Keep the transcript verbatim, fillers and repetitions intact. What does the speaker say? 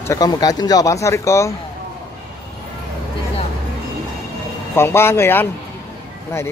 Cho con một cái chân giò bán sao đấy cô? Khoảng ba người ăn. Này đi.